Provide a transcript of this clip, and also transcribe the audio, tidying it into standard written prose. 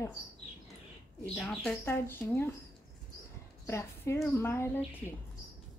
E dá uma apertadinha pra firmar ela aqui.